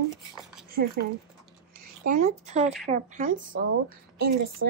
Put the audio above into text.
Then let's put her pencil in this.